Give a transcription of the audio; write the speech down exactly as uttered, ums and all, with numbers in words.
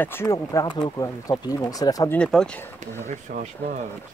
Nature, on perd un peu quoi. Mais tant pis, bon, c'est la fin d'une époque. On arrive sur un chemin.